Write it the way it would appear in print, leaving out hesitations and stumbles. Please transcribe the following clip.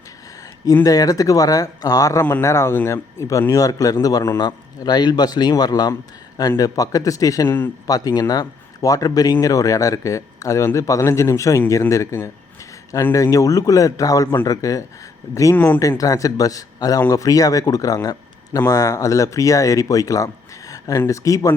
இந்த இடத்துக்கு வர 6.5 மணி நேரம் ஆகுங்க. இப்போ நியூயார்க்லேருந்து வரணுன்னா ரயில் பஸ்லேயும் வரலாம். அண்டு பக்கத்து ஸ்டேஷன் பார்த்திங்கன்னா வாட்டர்பெரிங்கிற ஒரு இடம் இருக்குது. அது வந்து 15 நிமிஷம் இங்கேருந்து இருக்குங்க. அண்டு இங்கே உள்ளுக்குள்ளே ட்ராவல் பண்ணுறக்கு green mountain transit bus, அது அவங்க ஃப்ரீயாகவே கொடுக்குறாங்க. நம்ம அதில் ஃப்ரீயாக ஏறி போய்க்கலாம். And ski.